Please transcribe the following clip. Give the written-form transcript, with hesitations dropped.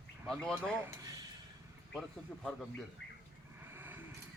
बांधवांनो, परिस्थिती फार गंभीर आहे.